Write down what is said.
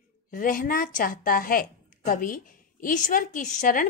रहना चाहता है। कवि ईश्वर की शरण।